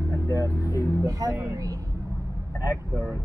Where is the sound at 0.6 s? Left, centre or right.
Left.